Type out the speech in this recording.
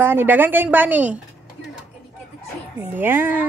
Bunny, daghan kayong bunny. Ayan.